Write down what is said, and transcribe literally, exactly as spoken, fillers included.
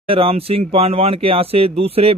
राम सिंह पांडवान के यहाँ से, दूसरे।